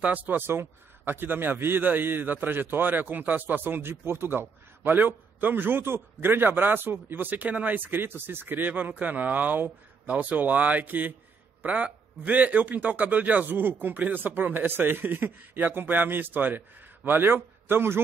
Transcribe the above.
Tá a situação aqui da minha vida e da trajetória, como tá a situação de Portugal. Valeu? Tamo junto, grande abraço. E você que ainda não é inscrito, se inscreva no canal, dá o seu like pra ver eu pintar o cabelo de azul, cumprindo essa promessa aí e acompanhar a minha história. Valeu? Tamo junto.